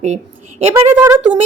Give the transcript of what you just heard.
এবারে ধরো তুমি